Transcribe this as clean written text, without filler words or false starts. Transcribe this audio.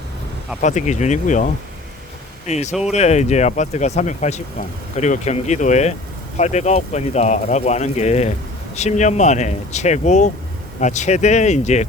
아파트 기준이고요. 이 서울에 이제 아파트가 380건, 그리고 경기도에 809건이다 라고 하는 게 10년 만에 최대 이제.